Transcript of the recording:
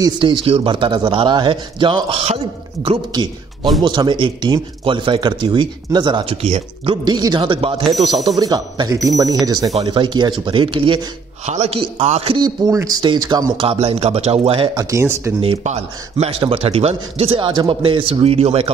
Stage की ओर बढ़ता नजर आ रहा है, जहां हर ग्रुप की ऑलमोस्ट हमें एक टीम क्वालिफाई करती हुई नजर आ चुकी है। ग्रुप डी की जहां तक बात है तो साउथ अफ्रीका पहली टीम बनी है जिसने क्वालिफाई किया है सुपर 8 के लिए। हालांकि आखिरी पूल स्टेज का मुकाबला इनका बचा हुआ है against Nepal, match number 31, जिसे आज हम अपने इस वीडियो में।